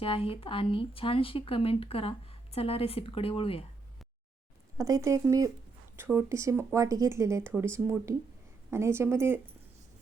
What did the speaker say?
आहेत आणि छानशी कमेंट करा. चला रेसिपीकडे वळूया. आता इथे एक मी छोटीशी वाटी घेतलेली आहे, थोडीशी मोठी, आणि याच्यामध्ये.